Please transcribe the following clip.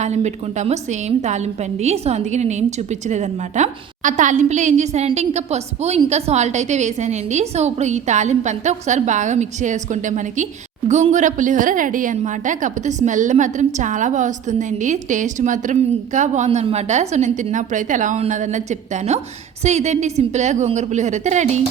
తాలింపు పెట్టుకుంటామో సేమ్ తాలింపు అండి. సో అందుకే నేను ఏం చూపించలేదన్నమాట. ఆ తాలింపులో ఏం చేశానంటే ఇంకా పసుపు ఇంకా సాల్ట్ అయితే వేసానండి. సో ఇప్పుడు ఈ తాలింపు అంతా ఒకసారి బాగా మిక్స్ చేసుకుంటే మనకి గోంగూర పులిహోర రెడీ అనమాట. కాకపోతే స్మెల్ మాత్రం చాలా బాగా వస్తుందండి, టేస్ట్ మాత్రం ఇంకా బాగుందనమాట. సో నేను తిన్నప్పుడు అయితే ఎలా ఉన్నదన్నది చెప్తాను. సో ఇదండి సింపుల్గా గోంగూర పులిహోర అయితే రెడీ.